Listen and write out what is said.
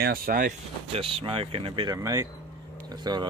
Now safe, just smoking a bit of meat. So I thought